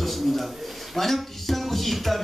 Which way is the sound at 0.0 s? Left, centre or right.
Centre.